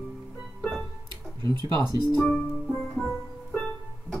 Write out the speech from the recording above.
Je ne suis pas raciste.